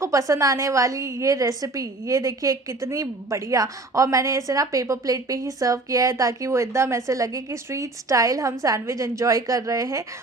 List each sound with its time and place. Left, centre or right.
0.0 s a woman's voice: right